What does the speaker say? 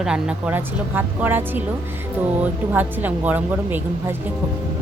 রান্না করা ছিল, ভাত করা ছিল। তো একটু ভাবছিলাম গরম গরম বেগুন ভাজলে খুব।